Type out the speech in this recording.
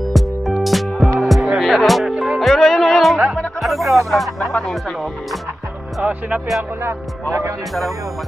Ayan o. Ayun, ayun, ayun o. Ano ginawa mo? Nagpasok sa loob? Oh, sinapian ko lang. Oo, kasi sa loob.